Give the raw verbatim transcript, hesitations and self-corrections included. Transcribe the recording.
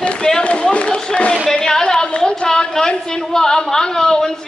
Es wäre wunderschön, wenn ihr alle am Montag neunzehn Uhr am Anger uns